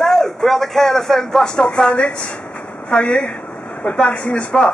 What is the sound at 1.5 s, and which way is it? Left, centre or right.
Speech, centre.